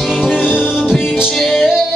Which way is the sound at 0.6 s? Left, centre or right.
Centre.